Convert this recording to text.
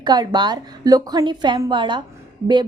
Card 12, લોખંડની ફ્રેમવાળા બે.